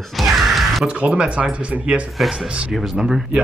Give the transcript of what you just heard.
Let's call the mad scientist and he has to fix this. Do you have his number? Yeah.